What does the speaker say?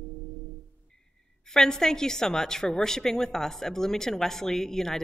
Friends, thank you so much for worshiping with us at Bloomington Wesley United.